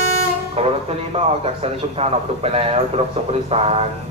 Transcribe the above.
ขบวนรถคันนี้เมื่อออกจากสถานีชุมทางหนองปลาดุกไปแล้วจะรับส่งผู้โดยสาร